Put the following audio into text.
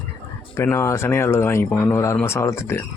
இப்போ என்ன சனையாக உள்ளதை வாங்கிப்போம். இன்னும் ஒரு 6 மாதம் வளர்த்துட்டு.